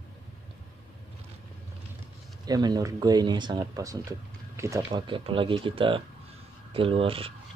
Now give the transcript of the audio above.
Ya, menurut gue ini sangat pas untuk kita pakai, apalagi kita keluar.